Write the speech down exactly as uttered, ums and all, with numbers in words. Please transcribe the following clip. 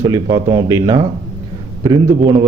சொல்லி பார்த்தோம் அப்படின்னா, பிரிந்து போனவர்.